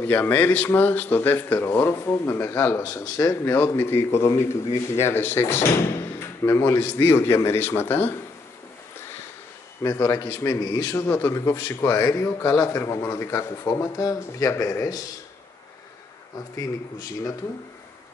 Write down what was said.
Διαμέρισμα στο δεύτερο όροφο με μεγάλο ασανσέρ, νεόδμητη οικοδομή του 2006 με μόλις δύο διαμερίσματα, με θωρακισμένη είσοδο, ατομικό φυσικό αέριο, καλά θερμομονωδικά κουφώματα, διαμπερές. Αυτή είναι η κουζίνα του.